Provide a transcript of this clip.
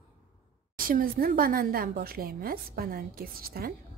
Ishimizni banandan boshlaymiz, banan kesishdan.